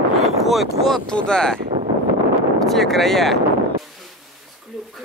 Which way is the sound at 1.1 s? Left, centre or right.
Centre.